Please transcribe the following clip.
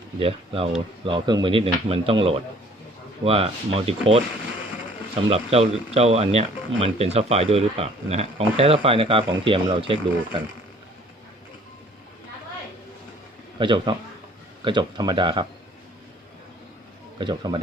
เดี๋ยวเรารอเครื่องมือนิดหนึ่งมันต้องโหลด ว่า multi-coat สำหรับเจ้าอันเนี้ยมันเป็น sapphire ด้วยหรือเปล่านะฮะของแท้ sapphire นะครับของเทียมเราเช็คดูกัน กระจกธรรมดาครับ กระจกธรรมดา